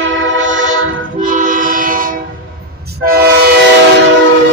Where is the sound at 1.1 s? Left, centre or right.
Right.